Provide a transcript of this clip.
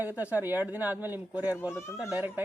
ಆಗುತ್ತೆ ಸರ್, 2 ದಿನ ಆದ್ಮೇಲೆ ನಿಮ್ಗೆ ಕೊರಿಯರ್ ಬರುತ್ತೆ ಅಂತ ಡೈರೆಕ್ಟ್.